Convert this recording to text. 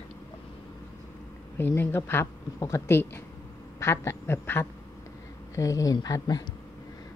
ผืนหนึ่งก็พับปกติ พัดอะแบบพัด เคยเห็นพัดไหม?